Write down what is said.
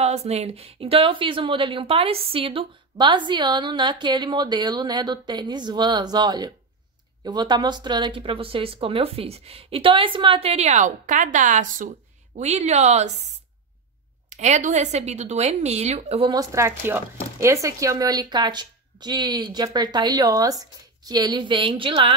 Nele. Então, eu fiz um modelinho parecido, baseando naquele modelo, né, do tênis Vans, olha. Eu vou estar mostrando aqui pra vocês como eu fiz. Então, esse material, cadarço, o ilhós, é do recebido do Emílio. Eu vou mostrar aqui, ó. Esse aqui é o meu alicate de apertar ilhós, que ele vem de lá.